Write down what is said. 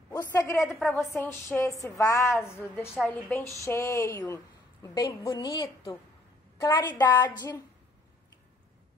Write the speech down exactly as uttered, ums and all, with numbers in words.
O segredo para você encher esse vaso, deixar ele bem cheio, bem bonito, claridade.